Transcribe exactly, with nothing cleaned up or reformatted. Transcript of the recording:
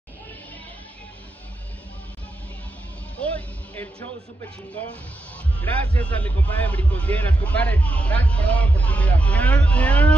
Hoy el show súper chingón. Gracias a mi compadre Brincos Dieras, compadre. Gracias por la oportunidad.